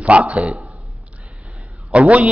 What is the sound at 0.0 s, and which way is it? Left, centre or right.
Speech, right.